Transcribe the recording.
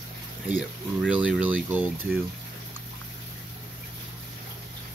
They get really, really cold too.